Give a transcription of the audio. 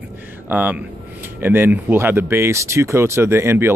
And then we'll have the base, 2 coats of the NBL